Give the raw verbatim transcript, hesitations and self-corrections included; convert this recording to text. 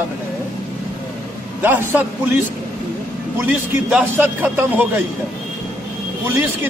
है। दहशत, police police की दहशत खत्म हो गई है। पुलिस की।